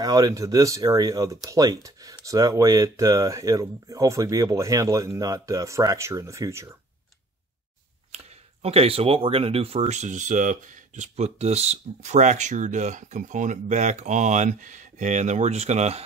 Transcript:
Out into this area of the plate. So that way it'll hopefully be able to handle it and not fracture in the future. Okay, so what we're going to do first is just put this fractured component back on, and then we're just going to